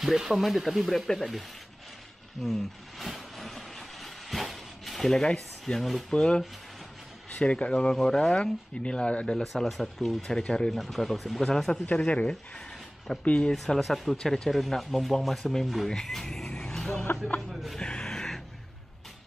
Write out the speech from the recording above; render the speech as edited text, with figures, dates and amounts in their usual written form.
Brake pump ada tapi brake pad tak ada. Okay lah guys, jangan lupa share dekat kawan-kawan korang. Inilah adalah salah satu cara-cara nak tukar konsep. Bukan salah satu cara-cara eh, tapi salah satu cara-cara nak membuang masa member. Buang masa member.